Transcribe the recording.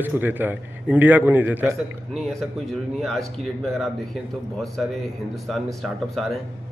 को देता है, इंडिया को नहीं देता। ऐसा नहीं, ऐसा कोई ज़रूरी नहीं है। आज की डेट में अगर आप देखें तो बहुत सारे हिंदुस्तान में स्टार्टअप्स आ रहे हैं।